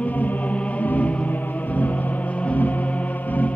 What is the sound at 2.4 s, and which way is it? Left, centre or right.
Music, left.